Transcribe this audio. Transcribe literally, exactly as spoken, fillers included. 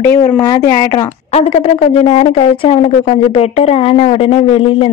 அப்படியே ஒரு மாதிரி ஆயிடுறான். அதுக்கப்புறம் கொஞ்ச நேரம் கழிச்சு அவனுக்கு கொஞ்சம் பெட்டர் ஆன உடனே வெளியில.